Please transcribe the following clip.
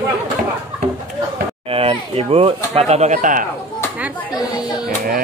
Dan Ibu, sepatah dua kata. Narsi.